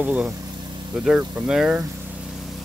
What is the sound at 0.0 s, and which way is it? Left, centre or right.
Speech, centre.